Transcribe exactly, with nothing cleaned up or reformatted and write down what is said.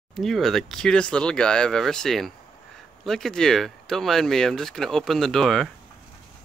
You are the cutest little guy I've ever seen. Look at you. Don't mind me, I'm just gonna open the door.